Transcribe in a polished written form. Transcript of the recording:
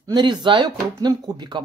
Нарезаю крупным кубиком.